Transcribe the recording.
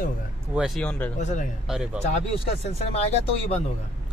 होगा, वो ऐसे ही ऑन रहेगा। वैसा रहेगा। अरे बाप। चाबी उसका सेंसर में आएगा तो ये बंद होगा।